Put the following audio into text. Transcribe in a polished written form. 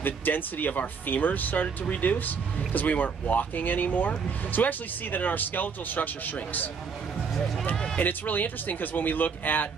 The density of our femurs started to reduce because we weren't walking anymore. So we actually see that in our skeletal structure shrinks. And it's really interesting because when we look at